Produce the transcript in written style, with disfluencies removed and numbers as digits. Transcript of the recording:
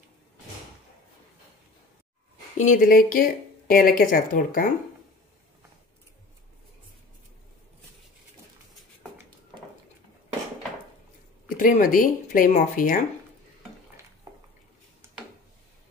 ഇനി ഇതിലേക്ക് ഏലക്ക ചേർത്ത് കൊടുക്കാം. ഇത്രയും മതി. ഫ്ലെയിം ഓഫ് ചെയ്യാം.